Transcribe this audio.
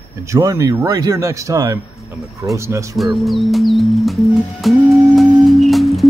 And join me right here next time on the Crowsnest Railroad.